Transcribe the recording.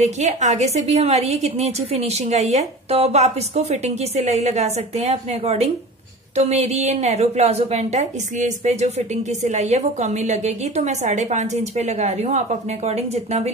देखिए आगे से भी हमारी ये कितनी अच्छी फिनिशिंग आई है। तो अब आप इसको फिटिंग की सिलाई लगा सकते हैं अपने अकॉर्डिंग। तो मेरी ये narrow palazzo pant है, इसलिए इस पे जो फिटिंग की सिलाई है वो कम ही लगेगी, तो मैं 5.5 इंच पे लगा रही हूँ। आप अपने अकॉर्डिंग जितना भी